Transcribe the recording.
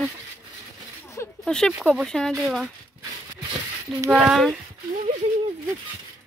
No szybko, bo się nagrywa. Dwa. Mówię, że nie jest zbyt.